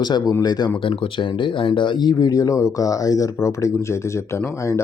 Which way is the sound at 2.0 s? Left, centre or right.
Left.